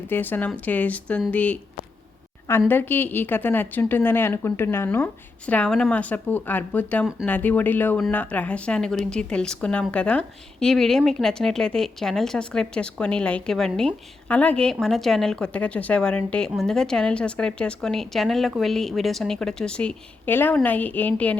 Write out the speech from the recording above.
నిర్దేశనం చేస్తుంది. అందరికీ ఈ కథ నచ్చుంటుందని అనుకుంటున్నాను. శ్రావణ మాసపు అద్భుతం, నది ఒడిలో ఉన్న రహస్యాన్ని గురించి తెలుసుకున్నాం కదా. ఈ వీడియో మీకు నచ్చినట్లయితే ఛానల్ సబ్స్క్రైబ్ చేసుకొని లైక్ ఇవ్వండి. అలాగే మన ఛానల్ కొత్తగా చూసేవారంటే ముందుగా ఛానల్ సబ్స్క్రైబ్ చేసుకొని ఛానల్లోకి వెళ్ళి వీడియోస్ అన్నీ కూడా చూసి ఎలా ఉన్నాయి ఏంటి అని.